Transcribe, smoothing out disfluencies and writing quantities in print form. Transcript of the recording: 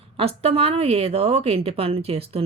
అస్తమానం ఏదో ఒక ఇంటి పనులు చేస్తూనే.